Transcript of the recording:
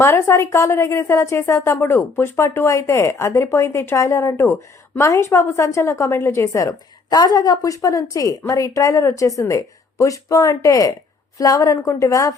మరోసారి కాలు ఎగిరేసేలా చేశావు తమ్ముడు, పుష్ప 2 అయితే అదిరిపోయింది ట్రైలర్ అంటూ మహేష్ బాబు సంచలన కామెంట్లు చేశారు. తాజాగా పుష్ప నుంచి మరి ట్రైలర్ వచ్చేసింది. పుష్ప అంటే ఫ్లవర్ అనుకుంటివా?